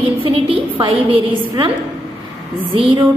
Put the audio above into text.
Infinity, phi varies from 0.